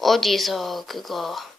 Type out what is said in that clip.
어디서 그거.